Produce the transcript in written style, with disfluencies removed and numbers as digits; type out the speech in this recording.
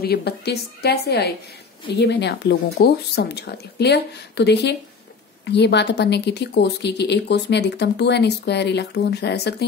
ये 32 कैसे आए ये मैंने आप लोगों को समझा दिया। क्लियर? तो देखिए ये बात अपन ने की थी कोष की कि एक कोष में अधिकतम 2n² electron रह सकते हैं।